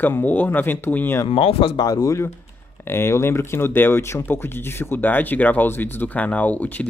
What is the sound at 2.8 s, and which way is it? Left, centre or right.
Speech, left.